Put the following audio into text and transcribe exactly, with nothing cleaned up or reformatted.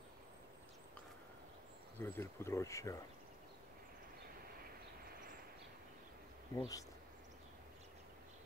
To je del področja most.